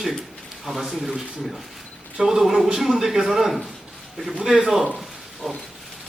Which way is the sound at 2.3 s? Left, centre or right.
Centre.